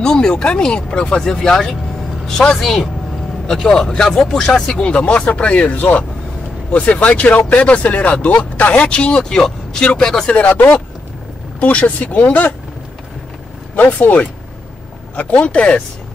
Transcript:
No meu caminho, para eu fazer a viagem sozinho. Aqui, ó, já vou puxar a segunda, mostra pra eles, ó. Você vai tirar o pé do acelerador, tá retinho aqui, ó. Tira o pé do acelerador, puxa a segunda, não foi. Acontece.